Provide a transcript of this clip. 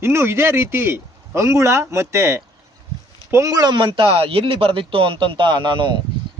ಇನ್ನು ಇದೇ ರೀತಿ ಅಂಗುಳ ಮತ್ತು ಪೊಂಗುಳಂ ಅಂತ ಎಲ್ಲಿ ಬರೆದಿತ್ತು ಅಂತಂತ ನಾನು.